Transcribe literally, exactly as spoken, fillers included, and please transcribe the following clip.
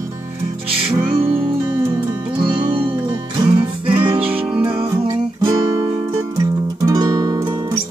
True Blue Confessional.